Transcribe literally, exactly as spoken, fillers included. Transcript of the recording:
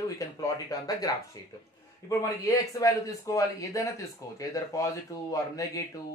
We can plot it on the graph sheet. ఇప్పుడు మనకి ఏ X value తీసుకోవాలి? ఏదైనా తీసుకోవచ్చు, either positive or negative.